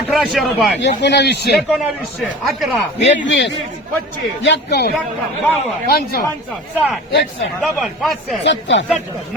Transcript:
1100 रुपये. 1900. 1900, 11. 21. 20, 25. 51. 51, 52. 55. 55, 60. 61. डबल 500. 70. 70.